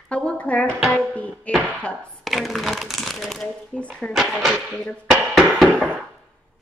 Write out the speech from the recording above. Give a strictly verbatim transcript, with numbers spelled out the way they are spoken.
I will clarify the Eight of Cups. For the Paradise, please clarify the Eight of Cups.